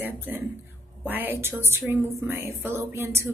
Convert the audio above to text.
And why I chose to remove my fallopian tube.